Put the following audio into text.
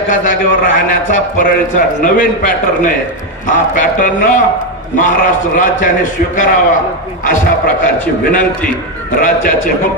एका जागेवर राहण्याचा परळीचा नवीन पॅटर्न आहे. हा पॅटर्न महाराष्ट्र राज्याने स्वीकारावा अशा प्रकारची विनंती राज्याचे मुख्य.